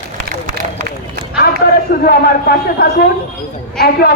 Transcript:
আপনারা শুধু আমার পাশে থাকুন, একে।